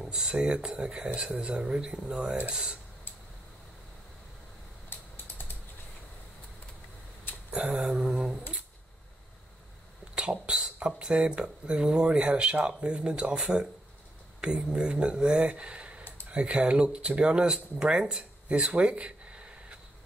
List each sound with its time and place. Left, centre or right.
0.0 s speech: centre
4.8 s typing: left
7.5 s speech: right
10.1 s speech: centre
16.3 s a sound: right
16.5 s speech: centre
18.7 s a sound: right